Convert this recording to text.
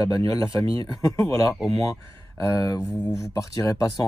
La bagnole, la famille, voilà, au moins vous partirez pas sans.